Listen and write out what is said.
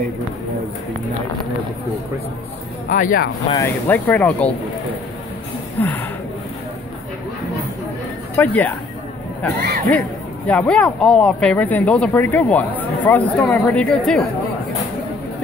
Favorite was The Nightmare Before Christmas. Ah, yeah, my late great uncle. But yeah, we have all our favorites, and those are pretty good ones. Frost and Snowman are pretty good too.